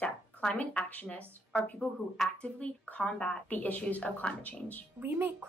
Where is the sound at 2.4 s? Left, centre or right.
Left.